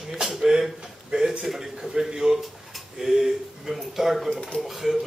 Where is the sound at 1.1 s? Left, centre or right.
Right.